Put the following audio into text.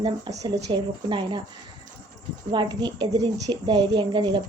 అస్సలు చేయకు నాయన. వాటిని ఎదిరించి ధైర్యంగా నిలబడు.